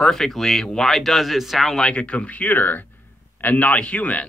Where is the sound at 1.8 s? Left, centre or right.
Left.